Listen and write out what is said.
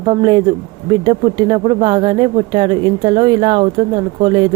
లాభం లేదు. బిడ్డ పుట్టినప్పుడు బాగానే పుట్టాడు. ఇంతలో ఇలా అవుతుందనుకోలేదు.